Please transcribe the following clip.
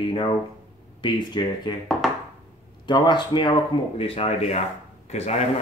Beef jerky. Don't ask me how I come up with this idea, because I haven't.